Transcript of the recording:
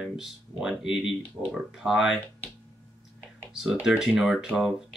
Times 180 over pi. So 13 over 12,